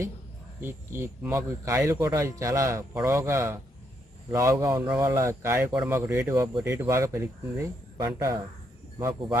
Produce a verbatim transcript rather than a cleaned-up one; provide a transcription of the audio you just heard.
ఈ ఈ మాకు ఈ కాయలు కూడా చాలా పొడవుగా లావుగా ఉండడం వల్ల కాయ కూడా మాకు రేటు రేటు బాగా పెరుగుతుంది. పంట మాకు బాగా.